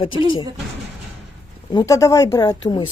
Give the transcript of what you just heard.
Потекти. Ну та давай брати ту миску.